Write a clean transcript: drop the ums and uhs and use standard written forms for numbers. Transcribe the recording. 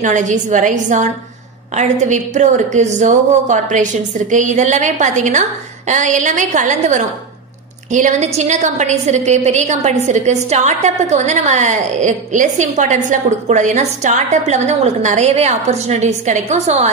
Technologies, வெரைசான், அடுத்து விப்ரோ இருக்கு, Zoho corporations இருக்கு. இதெல்லாமே பார்த்தீங்கன்னா எல்லாமே கலந்து வரும். இதில் வந்து சின்ன கம்பெனிஸ் இருக்கு, பெரிய கம்பெனிஸ் இருக்கு. ஸ்டார்ட் அப்புக்கு வந்து நம்ம லெஸ் இம்பார்ட்டன்ஸ்லாம் கொடுக்கக்கூடாது. ஏன்னா ஸ்டார்ட் அப்ல வந்து உங்களுக்கு நிறையவே ஆப்பர்ச்சுனிட்டிஸ் கிடைக்கும். ஸோ